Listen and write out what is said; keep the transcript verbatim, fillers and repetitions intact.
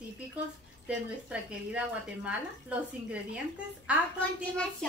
Típicos de nuestra querida Guatemala. Los ingredientes a continuación.